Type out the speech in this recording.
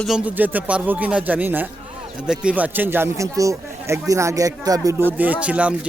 পর্যন্ত যেতে পারবো কিনা জানি না। দেখতেই পাচ্ছেন যে আমি কিন্তু একদিন আগে একটা ভিডিও দিয়েছিলাম।